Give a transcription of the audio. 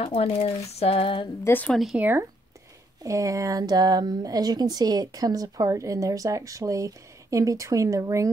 That one is this one here. And as you can see, it comes apart, and there's actually in between the ring.